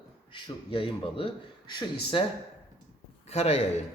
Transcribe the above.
Şu yayın balığı. Şu ise kara yayın.